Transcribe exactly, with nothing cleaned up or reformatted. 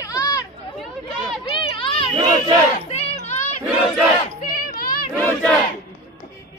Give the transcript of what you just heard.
Are future. We are future. Save our future. Save our future.